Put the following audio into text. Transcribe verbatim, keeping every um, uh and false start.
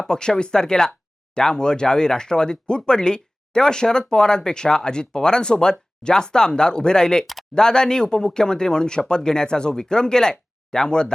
पक्षविस्तार केला. त्यामुळं ज्यावेळी राष्ट्रवादीत फूट पडली तेव्हा शरद पवारांपेक्षा अजित पवारांसोबत जास्त आमदार उभे राहिले. दादांनी उपमुख्यमंत्री म्हणून शपथ घेण्याचा जो विक्रम केलाय, त्यामुळं.